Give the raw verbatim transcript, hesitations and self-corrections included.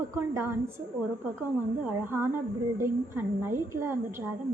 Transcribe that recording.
பக்கம் டான்ஸ், ஒரு பக்கம் வந்து அழகான பில்டிங் அண்ட் நைட்டில் அந்த ட்ராகன்.